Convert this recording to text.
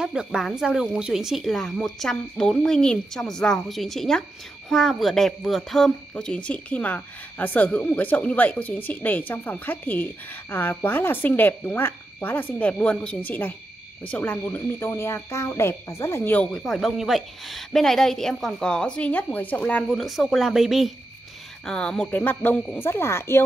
Được bán giao lưu của cô chú anh chị là 140.000 cho một giò cô chú anh chị nhé. Hoa vừa đẹp vừa thơm cô chú anh chị, khi mà sở hữu một cái chậu như vậy cô chú anh chị để trong phòng khách thì quá là xinh đẹp đúng không ạ? Quá là xinh đẹp luôn cô chú anh chị này. Cái chậu lan vô nữ Miltonia cao đẹp và rất là nhiều cái vòi bông như vậy. Bên này đây thì em còn có duy nhất một cái chậu lan vô nữ Sô-cô-la Baby. Một cái mặt bông cũng rất là yêu.